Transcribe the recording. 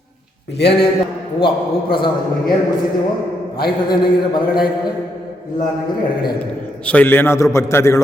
ಇಲ್ಲೇನೇ ಅಂತ ಹೂವು ಪ್ರಸಾದ ಇವಾಗ ಏನು ಮುಡ್ಸಿದ್ದೀವೋ ಆಯ್ತದೆ ಅನ್ನಂಗಿದ್ರೆ ಬಲಗಡೆ ಆಯ್ತದೆ, ಇಲ್ಲ ಅನ್ನಂಗಿದ್ರೆ ಎಡಗಡೆ ಆಯ್ತದೆ. ಸೊ ಇಲ್ಲೇನಾದರೂ ಭಕ್ತಾದಿಗಳು.